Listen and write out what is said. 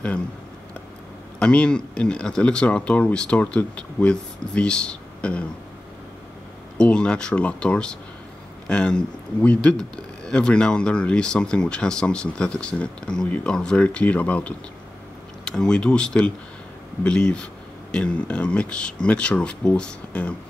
I mean, at Elixir Attar, we started with these all natural attars, and we did every now and then release something which has some synthetics in it, and we are very clear about it. And we do still believe in a mixture of both.